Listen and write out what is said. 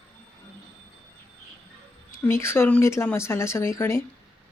Mix करून घेतला मसाला सगळीकडे.